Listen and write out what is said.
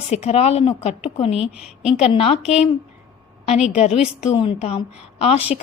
శిఖరాలను కట్టుకొని ఇంకా నాకేం అని గర్విస్తూ ఉంటాం. ఆ.